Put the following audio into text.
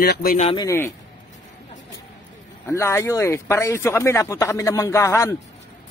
Nilakbay namin eh. Ang layo eh. Paraiso kami, napunta kami ng Manggahan.